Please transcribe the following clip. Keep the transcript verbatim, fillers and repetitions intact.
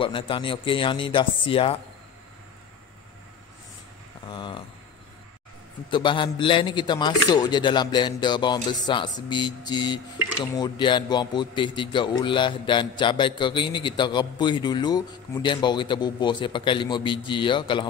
Buat menatang ni. Okey, yang ni dah siap. Ha. Untuk bahan blend ni kita masuk je dalam blender bawang besar sebiji, kemudian bawang putih tiga ulas dan cabai kering ni kita rebus dulu, kemudian baru kita bubuh. Saya pakai lima biji ya. Kalau